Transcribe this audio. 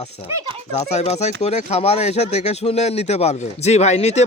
আচ্ছা, যাচাই বাছাই করে খামারে এসে দেখে শুনে নিতে পারবে। জি ভাই, নিতে।